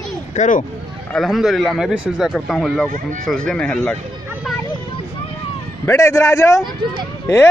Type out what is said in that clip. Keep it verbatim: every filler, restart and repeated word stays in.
करो। अल्हम्दुलिल्लाह मैं भी सजदा करता हूँ अल्लाह को, हम सजदे में हैं अल्लाह के। बेटा इधर आ जाओ। ए।